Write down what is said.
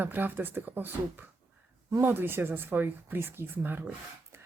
Naprawdę z tych osób modli się za swoich bliskich zmarłych.